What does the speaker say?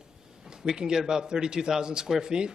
We can get about 32,000 square feet.